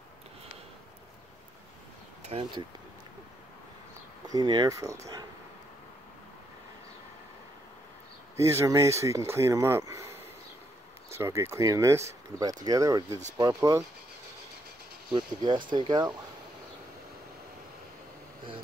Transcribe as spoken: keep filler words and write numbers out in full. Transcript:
Time to clean the air filter. These are made so you can clean them up. So I'll get cleaning this, put it back together, or did the spark plug, rip the gas tank out, and